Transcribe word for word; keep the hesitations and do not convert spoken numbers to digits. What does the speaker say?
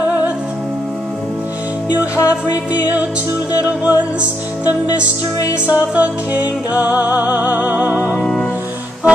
Earth. You have revealed to little ones the mysteries of the kingdom.